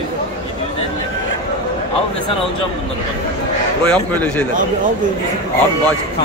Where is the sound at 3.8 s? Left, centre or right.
Centre.